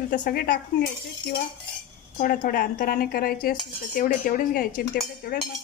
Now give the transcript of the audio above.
तर सगळे टाकून घ्यायचे किंवा थोड्या थोड्या अंतराने करायचे असेल तर तेवढे तेवढेच घ्यायचे आणि तेवढे तेवढेच.